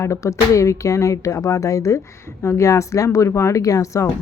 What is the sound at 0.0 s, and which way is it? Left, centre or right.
Speech, left.